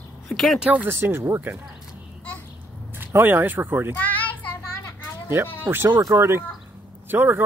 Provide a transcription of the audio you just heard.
I can't tell if this thing's working. Oh yeah, it's recording. Guys, I'm on an island. Yep, we're still recording. Still recording.